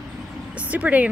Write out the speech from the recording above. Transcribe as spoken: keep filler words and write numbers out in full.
Super day.